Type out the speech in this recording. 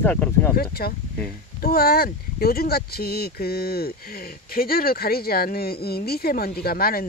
할 거라고 생각합니다. 그렇죠. 예. 또한 요즘같이 그 계절을 가리지 않은 이 미세먼지가 많은.